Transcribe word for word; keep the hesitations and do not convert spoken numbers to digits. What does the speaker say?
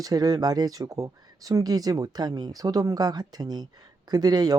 죄를 말해주고 숨기지 못함이 소돔과 같으니 그들의.